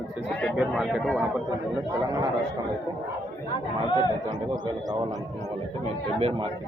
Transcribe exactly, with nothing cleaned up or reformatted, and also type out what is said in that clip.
వచ్చేసి పెబ్బేరు మార్కెట్, వనపర్తి జిల్లా, తెలంగాణ రాష్ట్రంలో అయితే మార్కెట్ అయితే ఉంటుంది. ఒకవేళ కావాలనుకున్న వాళ్ళైతే మీరు పెబ్బేరు మార్కెట్.